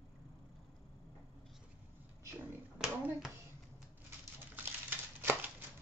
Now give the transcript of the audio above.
Jeremy Roenick.